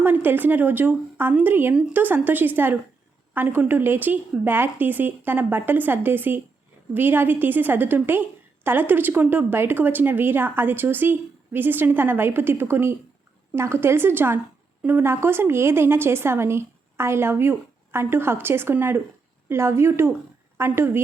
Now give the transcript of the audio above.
అని తెలిసిన రోజు అందరూ ఎంతో సంతోషిస్తారు అనుకుంటూ లేచి బ్యాగ్ తీసి తన బట్టలు సర్దేసి వీరావి తీసి సర్దుతుంటే తల తుడుచుకుంటూ బయటకు వచ్చిన వీర అది చూసి విశిష్టని తన వైపు తిప్పుకుని, నాకు తెలుసు జాన్, నువ్వు నా కోసం ఏదైనా చేస్తావని, I love you అంటూ హగ్ చేసుకున్నాడు. Love you two అంటూ.